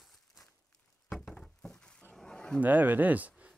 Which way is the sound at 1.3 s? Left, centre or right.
Centre.